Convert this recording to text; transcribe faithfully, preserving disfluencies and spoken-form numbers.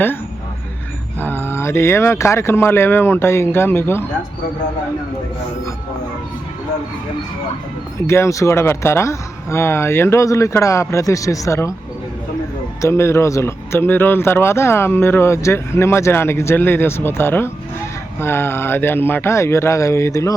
ఆ, అది ఏమేమి కార్యక్రమాలు ఏమేమి ఉంటాయి ఇంకా మీకు? డ్యాన్స్ ప్రోగ్రాలు అన్నీ ఉంటాయి. పిల్లలకి గేమ్స్ అంతా. గేమ్స్ కూడా పెడతారా? ఆ, ఎన్ని రోజులు ఇక్కడ ప్రతిష్ఠిస్తారు? తొమ్మిది రోజులు. తొమ్మిది రోజులు. తొమ్మిది రోజుల తర్వాత మీరు జ నిమజ్జనానికి జల్దీ తీసుకుపోతారు. ఆ, అదే అన్నమాట వీర్రాఘవ వీధిలో.